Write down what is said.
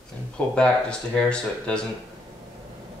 And pull back just a hair so it doesn't